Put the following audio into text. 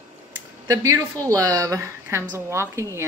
The beautiful love comes walking in.